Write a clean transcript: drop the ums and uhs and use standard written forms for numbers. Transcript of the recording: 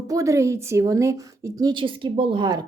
Подруги ці, вони етнічні болгарки.